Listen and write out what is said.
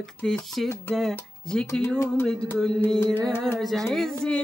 وقت الشدة جيك يوم تقول لي راجع. يزي.